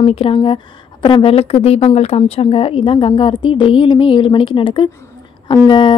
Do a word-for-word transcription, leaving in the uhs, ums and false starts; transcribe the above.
காமிக்கிறாங்க. அப்புறம் விளக்கு தீபங்கள் காமிச்சாங்க. இதுதான் கங்கா ஆரத்தி. டெய்லியுமே ஏழு மணிக்கு நடக்கு. அங்கே.